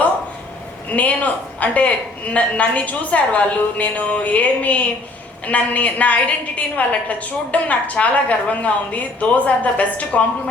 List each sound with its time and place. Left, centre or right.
0.9 s a woman's voice: left